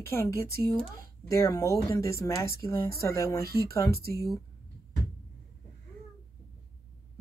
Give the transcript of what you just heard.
Can't get to you, they're molding this masculine so that when he comes to you,